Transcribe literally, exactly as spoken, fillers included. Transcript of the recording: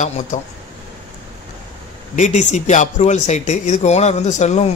மொத்தம். DTCP approval site. இதுக்கு owner வந்து சொல்லும்.